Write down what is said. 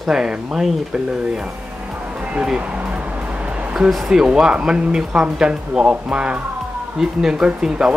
ผลไหม้ไปเลยอ่ะ ดูดิ คือสิวอ่ะมันมีความดันหัวออกมา นิดนึงก็จริงแต่ว่า